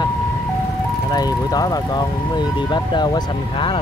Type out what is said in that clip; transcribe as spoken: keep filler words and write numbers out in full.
Ở đây buổi tối bà con cũng đi, đi bắt quá xanh khá là.